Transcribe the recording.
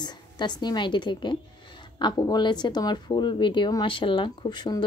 Tasnim ID থেকে। আপু বলেছে তোমার ফুল ভিডিও মাশাআল্লাহ খুব সুন্দর।